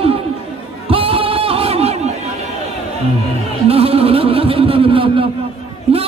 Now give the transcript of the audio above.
La hawla wala quwwata illa billah.